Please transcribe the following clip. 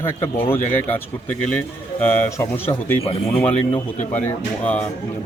একটা বড় জায়গায় কাজ করতে গেলে সমস্যা হতেই পারে, মনোমালিন্য হতে পারে।